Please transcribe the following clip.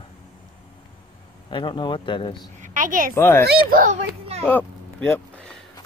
I don't know what that is. I get sleepover tonight. Oh, yep.